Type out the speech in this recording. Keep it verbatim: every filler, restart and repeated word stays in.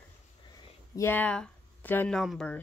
Yeah, the numbers.